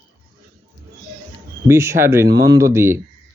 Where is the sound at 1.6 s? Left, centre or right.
Centre.